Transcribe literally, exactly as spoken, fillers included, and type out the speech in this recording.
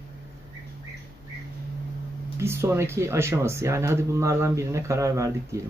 Bir sonraki aşaması, yani hadi bunlardan birine karar verdik diyelim.